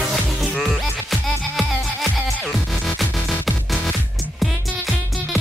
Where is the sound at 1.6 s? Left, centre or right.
Centre.